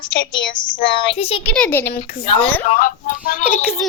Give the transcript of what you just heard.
Ediyorsun. Teşekkür ederim kızım. Hadi kızım.